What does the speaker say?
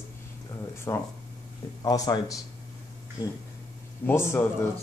From outside, most of the.